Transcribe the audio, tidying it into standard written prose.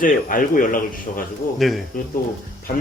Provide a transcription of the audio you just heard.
이제 알고 연락을 주셔가지고 네네. 그리고 또.